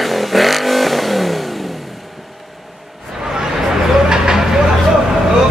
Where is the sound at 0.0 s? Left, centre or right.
Centre.